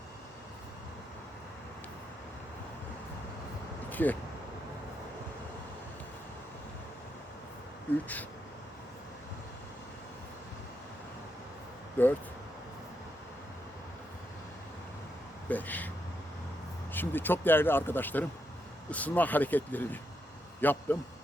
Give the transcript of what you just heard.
2, 3, 4, 5. Şimdi çok değerli arkadaşlarım, ısınma hareketlerini yaptım.